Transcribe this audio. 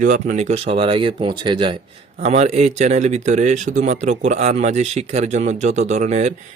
আপনার নিকট সবার আগে পৌঁছে যায়। আমার এই চ্যানেলের ভিতরে শুধুমাত্র কোরআন মাজিদ শিক্ষার জন্য যত ধরনের